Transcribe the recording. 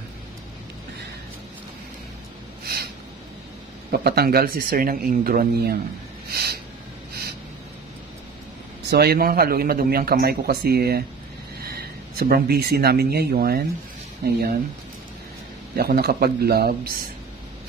Papatanggal si sir ng ingrown niya. So ayun mga kalugit, madumi ang kamay ko kasi sobrang busy namin ngayon. Ayan. Hindi ako nakapag-gloves.